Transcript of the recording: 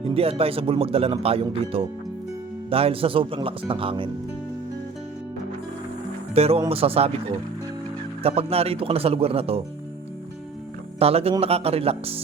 Hindi advisable magdala ng payong dito dahil sa sobrang lakas ng hangin. Pero ang masasabi ko, kapag narito ka na sa lugar na to, talagang nakaka-relax.